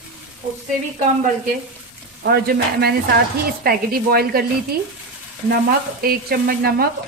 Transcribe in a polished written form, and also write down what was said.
उससे भी कम बल्कि। और जो मैंने साथ ही स्पैगेटी बॉईल कर ली थी, नमक 1 चम्मच नमक।